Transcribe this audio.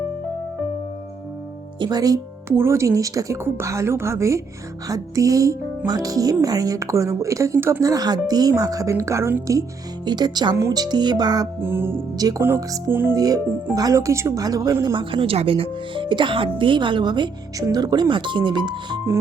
এবার এই পুরো জিনিসটাকে খুব ভালোভাবে হাত দিয়েই মাখিয়ে ম্যারিনেট করে নেবো। এটা কিন্তু আপনারা হাত দিয়েই মাখাবেন, কারণ কি এটা চামচ দিয়ে বা যে কোনো স্পুন দিয়ে ভালো কিছু ভালোভাবে মানে মাখানো যাবে না। এটা হাত দিয়েই ভালোভাবে সুন্দর করে মাখিয়ে নেবেন।